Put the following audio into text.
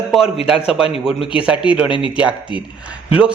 पवार विधानसभा निवडणुकीसाठी रणनीती आखतील.